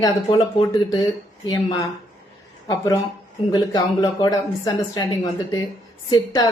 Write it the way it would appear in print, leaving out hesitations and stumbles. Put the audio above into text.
அது போல போட்டுக்கிட்டு ஏம்மா அப்புறம் உங்களுக்கு அவங்கள கூட மிஸ் அண்டர்ஸ்டாண்டிங் வந்துட்டு செட்.